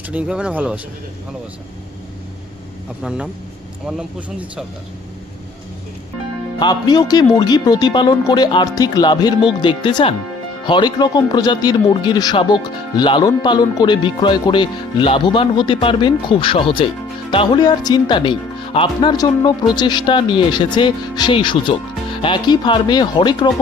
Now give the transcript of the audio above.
আনুষ্ঠানিকভাবে না ভালোবাসা? ভালোবাসা। আপনার নাম? আমার নাম প্রসেনজিৎ সরকার। আপনিও কি মুরগি প্রতিপালন করে আর্থিক লাভের মুখ দেখতে চান? হরেক রকম প্রজাতির মুরগির শাবক লালন পালন করে বিক্রয় করে লাভবান হতে পারবেন খুব সহজেই। তাহলে আর চিন্তা নেই, আপনার জন্য প্রচেষ্টা নিয়ে এসেছে সেই সুযোগ। একই ফার্মে হরেক রকম।